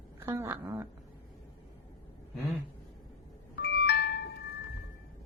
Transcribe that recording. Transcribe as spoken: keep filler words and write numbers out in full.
ข้างหลังอะ อืม